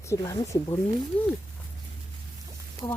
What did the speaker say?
คิดว่ามันสิบ่มี เพราะว่า